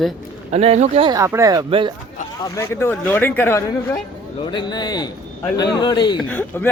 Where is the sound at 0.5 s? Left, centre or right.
Right.